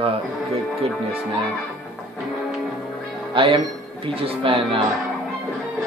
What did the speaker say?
Goodness, man. I am Peach's fan now.